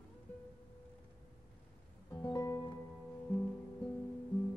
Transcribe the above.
(no speech)